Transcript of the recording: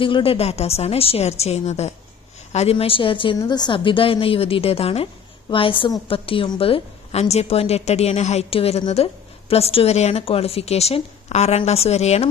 യുവതികളുടെ ഡാറ്റാസാണ് share ചെയ്യുന്നത്. ആദ്യമായി share ചെയ്യുന്നത് സബിത എന്ന യുവതിയുടേതാണ്. വയസ്സ് 39, 5.8 അടിയാണ് ഹൈറ്റ് വരുന്നത്. +2 വരെയാണ് ക്വാളിഫിക്കേഷൻ. ആറാം ക്ലാസ് വരെയാണ്.